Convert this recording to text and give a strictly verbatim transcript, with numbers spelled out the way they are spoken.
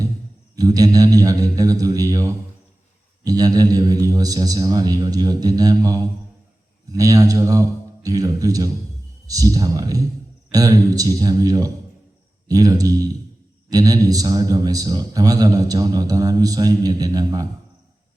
လူသင်တန်းတွေကလည်းတက္ကသိုလ်တွေရောပညာတတ် level တွေရောဆရာဆရာမတွေရောဒီတော့သင်တန်းပေါင်းနှစ်ရာကျော်လောက်ဒီတော့တွေ့ကြုံရှိထားပါတယ်။အဲ့ဒါတွေကိုအခြေခံပြီးတော့ဒီတော့ဒီသင်တန်းတွေဆောင်ရွက်တော့မယ်ဆိုတော့ဓမ္မသာလကျောင်းတော်သာသနာပြုစွမ်းရည်မြင့်သင်တန်းမှာ။